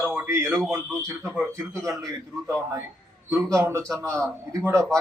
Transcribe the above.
ఒకటి ఎలుగుబంట్లు, చిరుతగండ్లు ఇవి తిరుగుతూ ఉన్నాయి, తిరుగుతూ ఉండొచ్చు అన్న ఇది కూడా.